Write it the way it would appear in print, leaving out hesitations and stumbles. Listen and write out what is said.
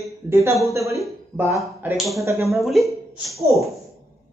Data বলতে পারি, বা আরেক কথা তাকে আমরা বলি স্কোর।